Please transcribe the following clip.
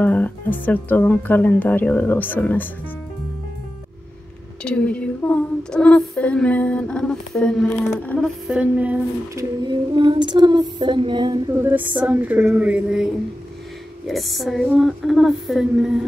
Hacer todo un calendario de 12 meses. Do you want a muffin man, a muffin man, a muffin man? Do you want a muffin man who lives on Drury Lane? Yes, I want a muffin man.